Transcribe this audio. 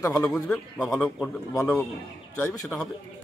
ভালো বুঝবে বা ভালো করবে, ভালো চাইবে সেটা হবে।